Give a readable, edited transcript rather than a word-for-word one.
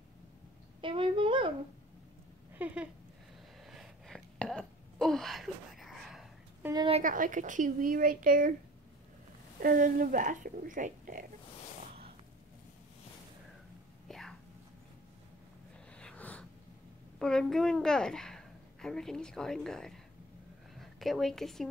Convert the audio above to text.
And my balloon. Oh, I feel better. And then I got like a TV right there. And then the bathroom's right there. Yeah. But I'm doing good. Everything's going good. Can't wait to see.